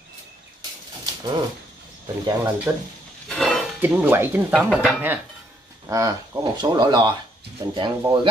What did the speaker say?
Tình trạng lành tích 97 98% ha. Có một số lỗi lò, tình trạng vôi.